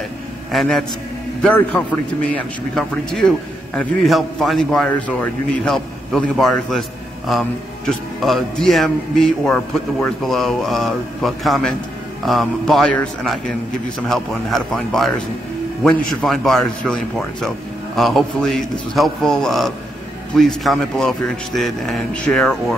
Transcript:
And that's very comforting to me, and it should be comforting to you. And if you need help finding buyers or you need help building a buyer's list, just DM me or put the words below, comment buyers, and I can give you some help on how to find buyers and when you should find buyers. It's really important. So hopefully this was helpful. Please comment below if you're interested and share or